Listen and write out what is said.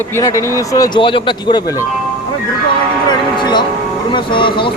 PNR training ইনস্টিটিউটের যোগাযোগটা কী করে পেলে? আমি গ্রুপে অনেকদিন ধরে অ্যাডমিট ছিলাম, রুমে সমস্ত।